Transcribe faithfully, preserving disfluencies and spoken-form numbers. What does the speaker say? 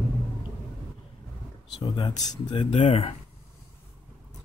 So that's it there.